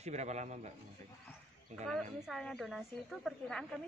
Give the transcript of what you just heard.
Berapa lama, Mbak? Kalau misalnya donasi itu perkiraan kami.